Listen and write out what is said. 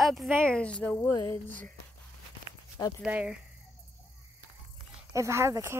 Up there is the woods. Up there. If I have the camera.